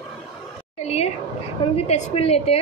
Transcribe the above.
चलिए हम इसे टेस्ट पे लेते हैं।